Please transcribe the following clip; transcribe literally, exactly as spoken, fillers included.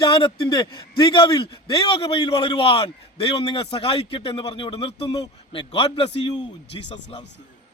ജ്ഞാനത്തിന്റെ തികവിൽ ദൈവകൃപയിൽ വളരുവാൻ ദൈവം നിങ്ങളെ സഹായിക്കട്ടെ എന്ന് പറഞ്ഞുകൊണ്ട് നിർത്തുന്നു. May God bless you. Jesus loves you.